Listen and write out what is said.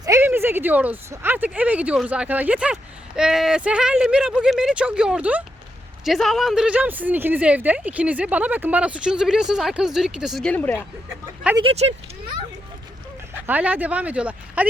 Evimize gidiyoruz. Artık eve gidiyoruz arkadaşlar. Yeter. Seher'le Mira bugün beni çok yordu. Cezalandıracağım sizin ikinizi evde. İkinizi. Bana bakın, bana suçunuzu biliyorsunuz. Arkanızı dönük gidiyorsunuz. Gelin buraya. Hadi geçin. Hala devam ediyorlar. Hadi.